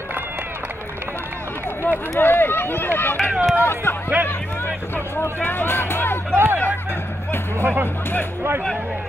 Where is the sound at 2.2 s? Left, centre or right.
Left.